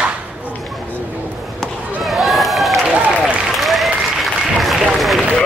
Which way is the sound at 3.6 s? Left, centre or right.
Centre.